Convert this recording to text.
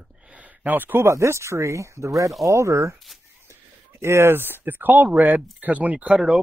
Now what's cool about this tree, the red alder, is it's called red because when you cut it open,